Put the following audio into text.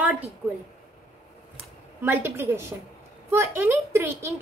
Not equal. Multiplication. For any three